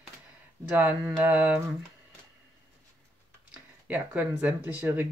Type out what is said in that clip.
Dann ja, können sämtliche